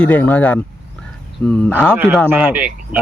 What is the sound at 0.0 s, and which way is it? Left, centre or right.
A man's voice, centre.